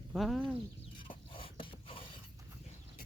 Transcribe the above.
ว้าย